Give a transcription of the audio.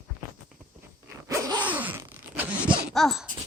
Ah.